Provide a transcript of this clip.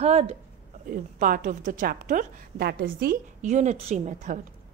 Third part of the chapter, that is the unitary method.